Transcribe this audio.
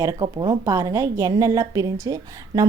இறக்க போகிறோம். பாருங்கள், எண்ணெய்லாம் பிரிஞ்சு நம்ம.